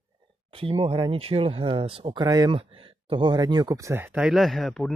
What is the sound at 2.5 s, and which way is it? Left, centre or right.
Speech, right.